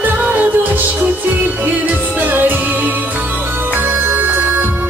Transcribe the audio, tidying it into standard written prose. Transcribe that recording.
Дочку, тільки не старій.